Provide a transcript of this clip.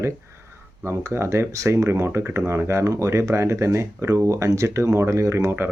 നമുക്ക് അതേ same remote കിട്ടുന്നതാണ്. കാരണം ഒരേ ബ്രാൻഡ് തന്നെ ഒരു 5-8 മോഡൽ റിമോട്ട്.